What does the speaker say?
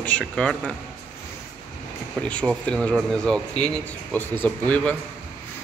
Шикарно. Пришел в тренажерный зал тренить после заплыва.